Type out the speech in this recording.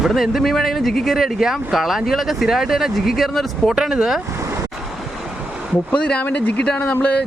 ഇവിടുന്ന് എന്ത് മീൻ വേണമെങ്കിലും ജിഗി കയറി അടിക്കാം. കാളാഞ്ചികളൊക്കെ സ്ഥിരമായിട്ട് തന്നെ ജിഗി കയറുന്ന ഒരു സ്പോട്ടാണിത്. 30 ഗ്രാമിന്റെ ജിഗിട്ടാണ് നമ്മൾ